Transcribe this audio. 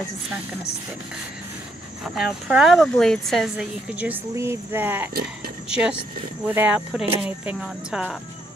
It's not going to stick. Now probably it says that you could just leave that just without putting anything on top.